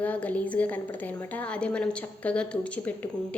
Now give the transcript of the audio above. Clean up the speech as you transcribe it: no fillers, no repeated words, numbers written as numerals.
గలీజ్గా కనపడతాయి అనమాట. అదే మనం చక్కగా తుడిచి పెట్టుకుంటే.